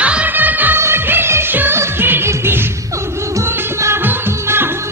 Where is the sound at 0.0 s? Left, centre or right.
Right.